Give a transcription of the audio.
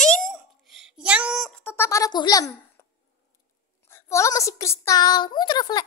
Yang tetap ada golem. Follow masih kristal, mungkin level.